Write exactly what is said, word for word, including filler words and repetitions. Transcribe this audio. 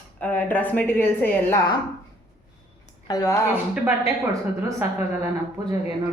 Dress ಮೆಟೀರಿಯಲ್ಸೇ ಎಲ್ಲ ಅಲ್ವಾ? ಎಷ್ಟು ಬಟ್ಟೆ ಕೊಡ್ಸಿದ್ರು ಸಾಕಾಗಲ್ಲ ನಮ್ಮ ಪೂಜೆಗೆ. ನೋಡಿ.